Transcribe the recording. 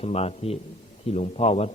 สมาธิที่หลวงพ่อวัด